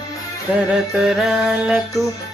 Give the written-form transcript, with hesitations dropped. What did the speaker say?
తరతరాలకు.